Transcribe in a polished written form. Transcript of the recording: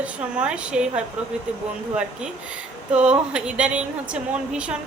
সময় সেই হয় প্রকৃতি বন্ধু আর কি। তো ইদানিং হচ্ছে মন ভীষণ।